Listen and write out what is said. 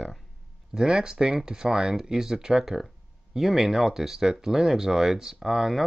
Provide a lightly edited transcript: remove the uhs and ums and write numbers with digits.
The next thing to find is the tracker. You may notice that Linuxoids are not